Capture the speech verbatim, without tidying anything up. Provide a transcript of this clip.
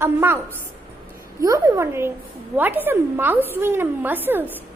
A mouse. You'll be wondering, what is a mouse doing in a muscles?